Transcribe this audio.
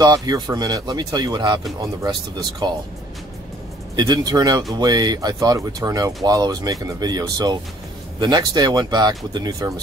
Stop here for a minute. Let me tell you what happened on the rest of this call. It didn't turn out the way I thought it would turn out while I was making the video. So the next day I went back with the new thermostat.